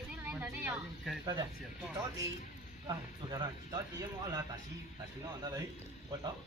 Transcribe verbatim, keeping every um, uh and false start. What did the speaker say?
Đó gì? À, tôi cái này, đó chỉ mà là ta xí, ta xí nó ở đây. Tôi đó.